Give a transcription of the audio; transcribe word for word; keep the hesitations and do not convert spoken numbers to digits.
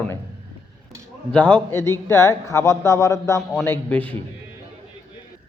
যা হোক, এদিকটায় খাবার দাবারের দাম অনেক বেশি।